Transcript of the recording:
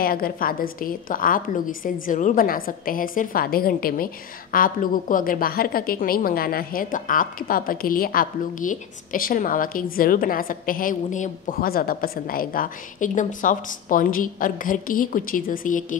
अगर fathers day तो आप लोग इसे ज़रूर बना सकते हैं सिर्फ आधे घंटे में। आप लोगों को अगर बाहर का केक नहीं मंगाना है तो आपके पापा के लिए आप लोग ये स्पेशल मावा केक ज़रूर बना सकते हैं, उन्हें बहुत ज़्यादा पसंद आएगा। एकदम सॉफ्ट स्पॉन्जी और घर की ही कुछ चीज़ों से ये केक।